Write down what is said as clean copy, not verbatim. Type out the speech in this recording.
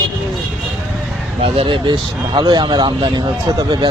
বাজারে বেশ ভালোই আমের আমদানি হচ্ছে, তবে।